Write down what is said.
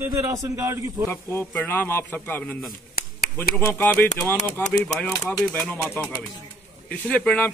थे ration card की। सबको प्रणाम, आप सबका अभिनंदन, बुजुर्गों का भी, जवानों का भी, भाइयों का भी, बहनों माताओं का भी। इसलिए प्रणाम।